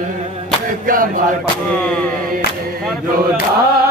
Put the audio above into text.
कमा के। जो।